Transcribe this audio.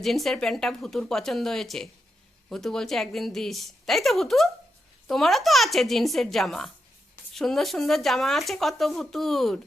জিন্সের প্যান্টটা ভুতুর পছন্দ হয়েছে। ভুতু বলছে একদিন দিস, তাই তো ভুতু? তোমারও তো আছে জিন্সের জামা, সুন্দর সুন্দর জামা আছে কত ভুতুর।